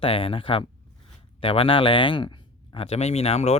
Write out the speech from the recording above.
แต่นะครับ แต่ว่าหน้าแล้งอาจจะไม่มีน้ำลด